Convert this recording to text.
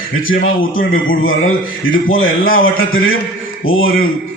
நிச்சயமாக ஒத்துழைப்பு கொடுப்பார்கள். இது போல எல்லா வட்டத்திலையும் ஒவ்வொரு